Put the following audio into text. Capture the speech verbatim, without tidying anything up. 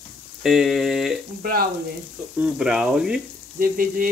É... Um brownie. Um brownie. D V D.